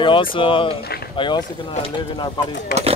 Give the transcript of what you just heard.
Are you also gonna live in our buddy's bus?